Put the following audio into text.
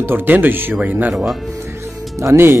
མདོར་བསྟན་དུ་ཞུས་པ་ཡིན་ན་རེད་བ། ཨ་ནི།